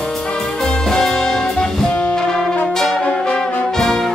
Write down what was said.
(no speech)